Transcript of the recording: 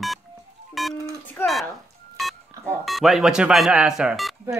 Squirrel. Ako. What's your final answer? Bird.